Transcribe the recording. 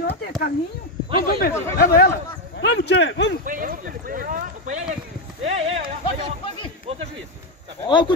Ontem é Carlinho. Vamos, vamos, leva ela. Vamos, tchê, vamos. Ei, ei, ei, outra juiz. Ó o.